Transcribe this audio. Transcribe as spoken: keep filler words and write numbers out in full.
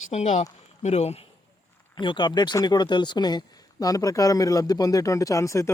ఖచ్చితంగా మీరు ఈ యొక్క అప్డేట్స్ అన్ని కూడా తెలుసుకుని దాని ప్రకారం మీరు లబ్ధి పొందేటువంటి ఛాన్స్ అయితే.